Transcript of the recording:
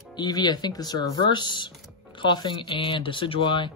Eevee, I think this is a reverse. Koffing and Decidueye.